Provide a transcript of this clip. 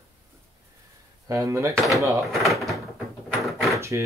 And the next one up, which